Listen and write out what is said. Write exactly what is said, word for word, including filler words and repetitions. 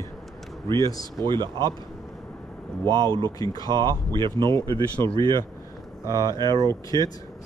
Rear spoiler up. Wow looking car. We have no additional rear uh, aero kit.